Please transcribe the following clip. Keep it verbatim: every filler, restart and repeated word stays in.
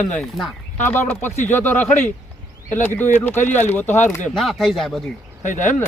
નહીં. ના. આ બાપડે પછી જો તો રખડી એટલે કીધું એટલું કરી આલ્યું હોત તો સારું એમ. ના, થઈ જાય બધું. થઈ જાય એમ ને.